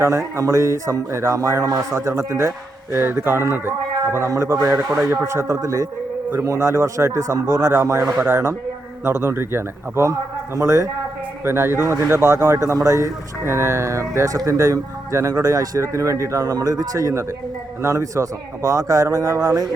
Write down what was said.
ആണ് നമ്മൾ ഈ രാമായണ മാസാചരണത്തിന്റെ ഇത് കാണുന്നത്. അപ്പോൾ നമ്മളിപ്പോൾ പേഴക്കോട് അയ്യപ്പ ക്ഷേത്രത്തിൽ ഒരു 3-4 വർഷമായിട്ട് സമ്പൂർണ്ണ രാമായണ പാരായണം നടന്നുകൊണ്ടിരിക്കുകയാണ്. അപ്പം നമ്മൾ പിന്നെ ഇതും അതിന്റെ ഭാഗമായിട്ട് നമ്മുടെ ഈ ദേശത്തിന്റെയും ജനങ്ങളുടെയും ഐശ്വര്യത്തിന് വേണ്ടിയിട്ടാണ് നമ്മൾ ഇത് ചെയ്യുന്നത് എന്നാണ് വിശ്വാസം. അപ്പോൾ ആ കാരണങ്ങളാണ്.